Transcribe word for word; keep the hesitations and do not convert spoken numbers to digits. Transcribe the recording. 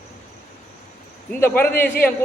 இந்த பரதேசி என்.